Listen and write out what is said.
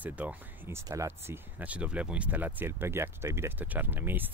Do instalacji, znaczy do wlewu instalacji LPG, jak tutaj widać to czarne miejsce.